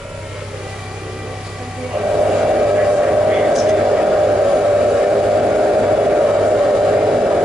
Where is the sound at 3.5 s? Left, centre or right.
Centre.